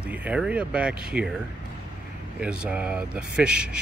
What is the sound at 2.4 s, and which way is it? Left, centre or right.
Speech, centre.